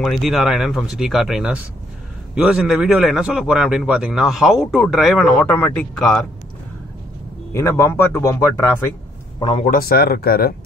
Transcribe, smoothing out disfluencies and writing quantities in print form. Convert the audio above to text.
உங்கள் Nithi Narayanan from City Car Trainers. Viewers, இந்த வீடியோவில் என்ன சொல்ல போகிறேன் அப்படின்னு பார்த்தீங்கன்னா, how to drive an automatic car in a bumper to bumper traffic. இப்போ நம்ம கூட சார் இருக்காரு.